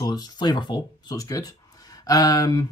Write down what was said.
So it's flavourful, so it's good.